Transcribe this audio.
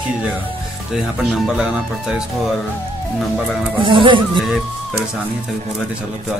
कीजिएगा। तो यहाँ पर नंबर लगाना पड़ता है इसको, और नंबर लगाना पड़ता है, ये परेशानी है। तभी बोला कि चलो तो।